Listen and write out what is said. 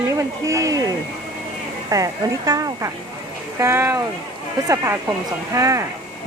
นี้วันที่ 8 วันที่ 9 ค่ะ 9 พฤษภาคม 25